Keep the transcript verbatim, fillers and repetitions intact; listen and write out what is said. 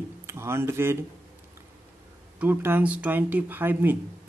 hundred. two times twenty-five mean.